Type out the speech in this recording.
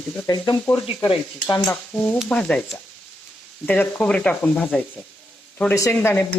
एकदम कोरडी करायची. कांदा खूप भाजायचा, त्याच्यात खोबरे टाकून भाजायचं, थोडे शेंगदाणे.